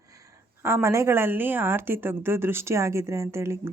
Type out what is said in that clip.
ಆ ಮನೆಗಳಲ್ಲಿ ಆರತಿ ತೆಗೆದು ದೃಷ್ಟಿ ಆಗಿದ್ರೆ ಅಂತೇಳಿ.